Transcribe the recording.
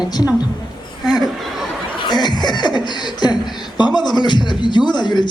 ချစ်နောင်ထောင် ဘာမှတော့မလုပ်တဲ့ရိုးတာယူတယ်။